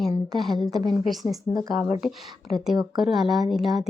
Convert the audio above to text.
ఎంత హెల్త్ బెనిఫిట్స్ని ఇస్తుందో. కాబట్టి ప్రతి ఒక్కరూ అలా ఇలా.